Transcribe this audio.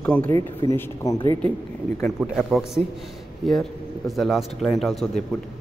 Concrete, finished concreting, and you can put epoxy here because the last client also they put